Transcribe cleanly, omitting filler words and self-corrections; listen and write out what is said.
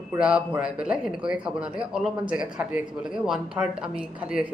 পূৰা ভৰাই পেলাই সেনেকুৱাকৈ খাব নালাগে, অলপমান জেগা খালী ৰাখিব লাগে। 1/3 আমি খালী ৰাখিব।